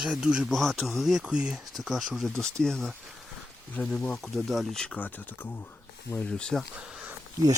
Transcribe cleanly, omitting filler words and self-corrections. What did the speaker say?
Вже дуже багато великої, така, що вже достигла, вже нема куди далі чекати. Така майже вся. Є.